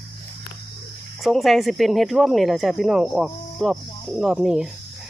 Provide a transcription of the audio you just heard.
สงสัยสิเป็นเห็ดร่วมนี่แหละจ้ะพี่น้องออกรอบนี้